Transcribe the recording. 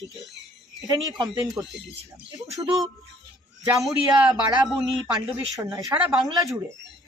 এটা নিয়ে কমপ্লেন করতে গিয়েছিলাম। এবং শুধু জামুরিয়া, বারাবনি, পাণ্ডবেশ্বর নয়, সারা বাংলা জুড়ে।